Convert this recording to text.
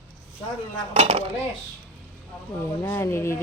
Saan wala ka magwalis? Ayan na, nililinis.